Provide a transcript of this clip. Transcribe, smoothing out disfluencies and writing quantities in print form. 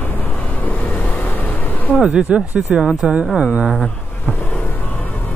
جيتي حشيتي انت.